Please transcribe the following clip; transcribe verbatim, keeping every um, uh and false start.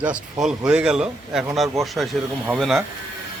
Just ফল হয়ে গেল, এখন আর বর্ষায় সেরকম হবে না।